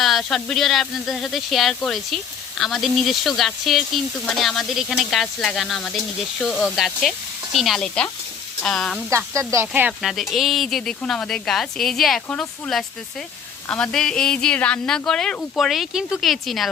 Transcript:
Short ভিডিওটা আপনাদের সাথে শেয়ার করেছি। আমাদের নিজস্ব গাছের কিন্তু, মানে আমাদের এখানে গাছ লাগানো, আমাদের নিজস্ব গাছের চিনাল এটা। আমি গাছটা দেখাই আপনাদের। এই যে দেখুন আমাদের গাছ, এই যে এখনো ফুল আসতেছে। আমাদের এই যে রান্নাঘরের উপরেই কিন্তু এই চিনাল।